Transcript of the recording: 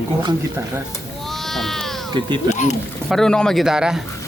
Kuha kang gitara. Kay Tito Jun. Marunong ka maggitara?